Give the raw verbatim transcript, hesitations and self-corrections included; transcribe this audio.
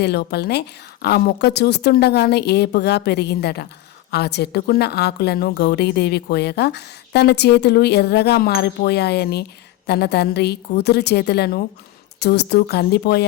లోపలనే ఆ మొక్క చూస్తుండగానే ఏపుగా పెరిగిందట. ఆ చెట్టుకున్న ఆకులను గౌరీదేవి కోయగా తన చేతులు ఎర్రగా మారిపోయాయని తన తండ్రి కూతురు చేతులను చూస్తూ కందిపోయా.